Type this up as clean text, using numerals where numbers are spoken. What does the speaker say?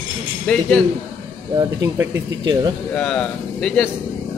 They just Teaching practice teacher. They just.